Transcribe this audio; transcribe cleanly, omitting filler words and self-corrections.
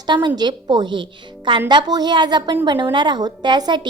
म्हणजे पोहे. कांदा पोहे आज आपण बनवणार आहोत. त्यासाठी